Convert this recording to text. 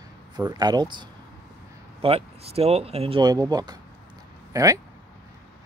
for adults, but still an enjoyable book. Anyway,